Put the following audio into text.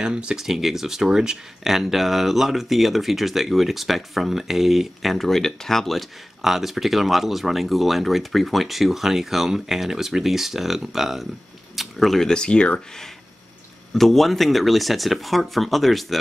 16 gigs of storage, and a lot of the other features that you would expect from a Android tablet. This particular model is running Google Android 3.2 Honeycomb, and it was released earlier this year. The one thing that really sets it apart from others, though,